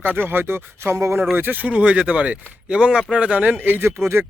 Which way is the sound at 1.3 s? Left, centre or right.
Right.